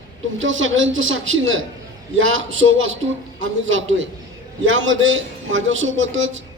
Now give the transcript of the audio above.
तुमच्या सगळ्यांच्या साक्षीनं या स्ववास्तूत आम्ही जातोय. यामध्ये माझ्यासोबतच.